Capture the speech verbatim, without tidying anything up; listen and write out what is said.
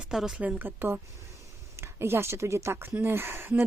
Рослинка, то я ще тоді так не, не.